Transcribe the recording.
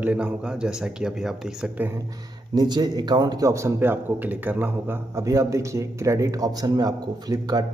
लेना होगा। जैसा कि अभी आप देख सकते हैं, नीचे अकाउंट के ऑप्शन पे आपको क्लिक करना होगा। अभी आप देखिए क्रेडिट ऑप्शन में आपको फ्लिपकार्ट।